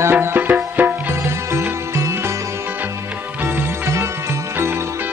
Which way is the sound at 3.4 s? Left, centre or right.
Right.